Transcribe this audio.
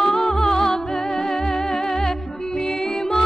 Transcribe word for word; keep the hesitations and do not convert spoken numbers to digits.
Mi.